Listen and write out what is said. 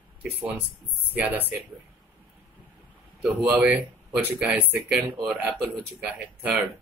के फ़ोन ज़्यादा सेल हुए। तो हुआवे हो चुका है सेकंड और एप्पल हो चुका है थर्ड।